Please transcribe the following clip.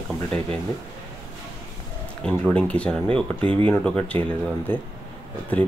Complete అయిపోయింది, including kitchen అండి. ఒక టీవీ యూనిట్ ఒకటి చేయలేదు అంతే. 3.